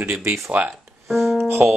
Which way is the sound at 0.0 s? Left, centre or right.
Right.